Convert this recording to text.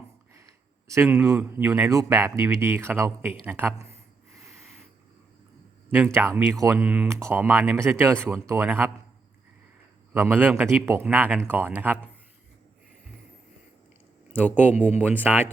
ซึ่งอยู่ในรูปแบบ DVD คาราโอเกะนะครับ เนื่องจากมีคนขอมาใน Messenger ส่วนตัวนะครับ เรามาเริ่มกันที่ปกหน้ากันก่อนนะครับ โลโก้มุมบนซ้าย